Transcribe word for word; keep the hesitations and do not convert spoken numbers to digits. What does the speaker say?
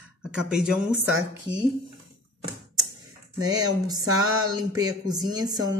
Acabei de almoçar aqui, né? Almoçar, limpei a cozinha, são